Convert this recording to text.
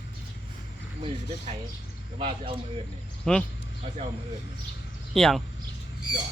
มือสิไปไถแต่ว่าจะเอามืออื่นนี่ หึ เขาจะเอามืออื่นนี่ อิหยัง หยอด